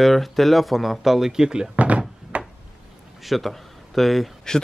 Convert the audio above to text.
Ir telefono tą laikiklį. Šitą. Tai šitą.